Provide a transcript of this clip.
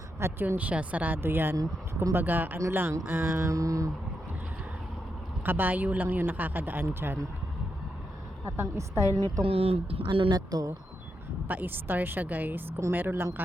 At yun siya, sarado yan. Kumbaga, ano lang, kabayo lang yung nakakadaan dyan. At ang style nitong ano na to, pa-star siya, guys. Kung meron lang.